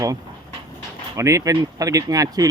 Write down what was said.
ผม วันนี้เป็นภารกิจงานช่วย